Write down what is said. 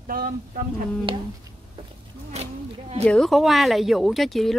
Tôm thịt gì đó. Giữ khổ qua lại dụ cho chị.